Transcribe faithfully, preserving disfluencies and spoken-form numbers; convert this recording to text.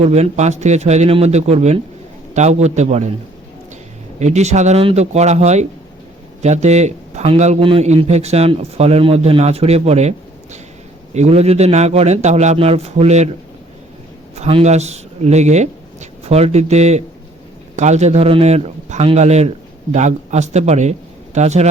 করবেন, পাঁচ থেকে ছয় দিনের মধ্যে করবেন, তাও করতে পারেন। এটি সাধারণত করা হয় যাতে ফাঙ্গাল কোনো ইনফেকশান ফলের মধ্যে না ছড়িয়ে পড়ে। এগুলো যদি না করেন তাহলে আপনার ফলের ফাঙ্গাস লেগে ফলটিতে কালচে ধরনের ফাঙ্গালের দাগ আসতে পারে। তাছাড়া।